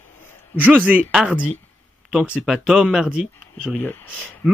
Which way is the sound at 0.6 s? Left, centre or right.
Centre.